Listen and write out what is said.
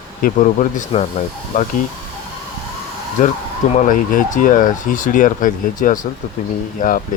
हे बरोबर दिसणार नाहीत. बाकी जर तुम्हाला ही घ्यायची, ही CDR file घ्यायची असेल तर तुम्ही या आपल्या.